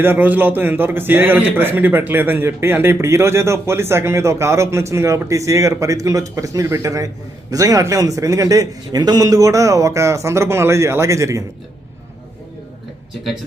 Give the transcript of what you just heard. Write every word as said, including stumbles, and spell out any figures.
ఐదారు రోజులు అవుతుంది, ఇంతవరకు సీఐ గారు వచ్చి ప్రెస్ మీట్ పెట్టలేదని చెప్పి. అంటే ఇప్పుడు ఈ రోజు ఏదో పోలీస్ శాఖ మీద ఒక ఆరోపణ వచ్చింది కాబట్టి సీఐ గారు పరిగెత్తుకుంటూ వచ్చి ప్రెస్ మీట్ పెట్టారని నిజంగా అట్లే ఉంది సార్. ఎందుకంటే ఇంతకు ముందు కూడా ఒక సందర్భం అలాగే అలాగే జరిగింది. ఖచ్చితంగా.